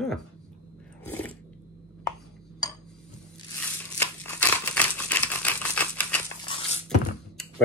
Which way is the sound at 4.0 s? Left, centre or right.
Centre.